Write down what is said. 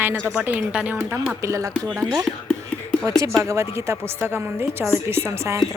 ఆయనతో పాటు ఇంటనే ఉంటాం. మా పిల్లలకు చూడంగా వచ్చి భగవద్గీత పుస్తకం ఉంది, చదివిస్తాం సాయంత్రం.